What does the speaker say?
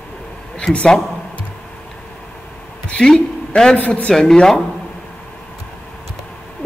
5 في 1900.